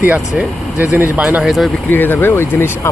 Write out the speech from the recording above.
আছে, যে জিনিস বায়না হয়ে যাবে, বিক্রি হয়ে যাবে, ওই জিনিস।